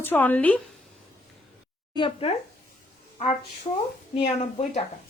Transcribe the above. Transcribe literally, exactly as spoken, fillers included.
হচ্ছে অনলি আপনার আটশো নিরানব্বই টাকা।